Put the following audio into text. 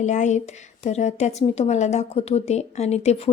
आहेत, तर त्याच मी तुम्हाला दाखवत होते आणि ते फुल.